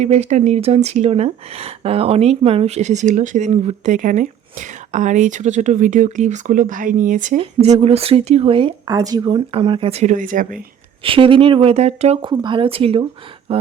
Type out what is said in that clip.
পরিবেশটা নির্জন ছিল না, অনেক মানুষ এসেছিল সেদিন ঘুরতে এখানে। আর এই ছোট ছোট ভিডিও ক্লিপসগুলো ভাই নিয়েছে, যেগুলো স্মৃতি হয়ে আজীবন আমার কাছে রয়ে যাবে। সেদিনের ওয়েদারটাও খুব ভালো ছিল।